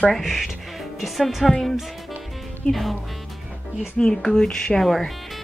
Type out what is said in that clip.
Refreshed. Just sometimes, you know, you just need a good shower.